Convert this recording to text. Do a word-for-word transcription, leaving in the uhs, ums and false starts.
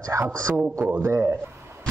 白走行で。